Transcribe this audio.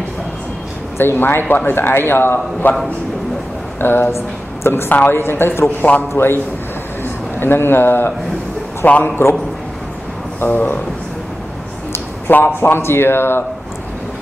ស្រីម៉ាយគាត់នៅតែឯងគាត់អឺទុនខ្សោយអញ្ចឹងទៅស្រួលប្លន់ធ្វើអីហ្នឹងប្លន់គ្រប់អឺប្លន់ជា។